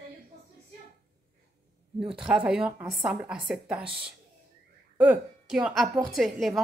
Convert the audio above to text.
Nous travaillons ensemble à cette tâche. Eux qui ont apporté.